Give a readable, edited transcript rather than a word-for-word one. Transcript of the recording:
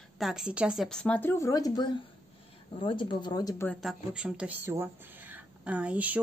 Так, сейчас я посмотрю, вроде бы, так, в общем-то, все. Еще